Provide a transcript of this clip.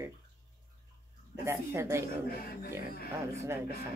But that's headlight over there. Oh, this is another good song.